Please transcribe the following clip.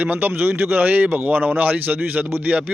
મને તો આમ જોઈને થયું કે હે ભગવાન, મને હારી સદવી સદબુદ્ધિ આપી.